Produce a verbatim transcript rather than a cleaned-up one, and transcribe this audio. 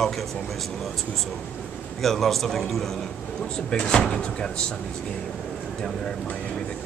Wildcat formation a lot too, so they got a lot of stuff they can do down there. What's the biggest thing you took out of Sunday's game down there in Miami that